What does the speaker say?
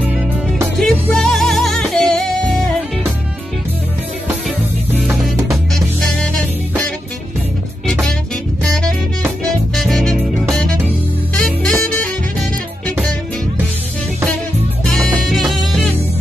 Keep running.